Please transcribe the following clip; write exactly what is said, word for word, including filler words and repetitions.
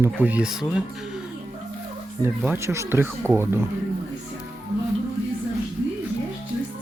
Повісили. Не бачу штрих-коду.